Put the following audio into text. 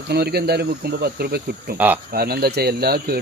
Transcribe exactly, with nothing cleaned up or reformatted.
വളർത്തുന്നവർക്ക് എന്തായാലും വിൽക്കുമ്പോൾ പത്ത് രൂപ കിട്ടും. ആ. കാരണം എന്താ വെച്ചാൽ എല്ലാ.